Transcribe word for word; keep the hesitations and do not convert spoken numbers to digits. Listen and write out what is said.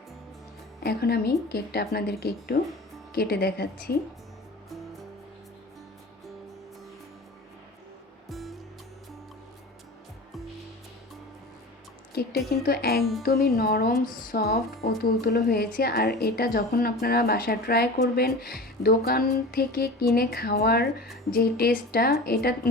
এখন আমি কেকটা আপনাদেরকে একটু কেটে দেখাচ্ছি। কেকটা কিন্তু একদমই নরম, সফট ও তুলতুলে হয়েছে। আর এটা যখন আপনারা বাসায় ট্রাই করবেন, দোকান থেকে কিনে খাওয়ার যে টেস্টটা, এটা।